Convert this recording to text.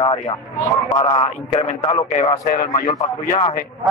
Área para incrementar lo que va a ser el mayor patrullaje.